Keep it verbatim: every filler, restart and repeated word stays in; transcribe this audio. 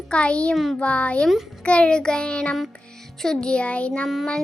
കൈയും വായും കഴുകണം. ശുചിയായി നമ്മൾ.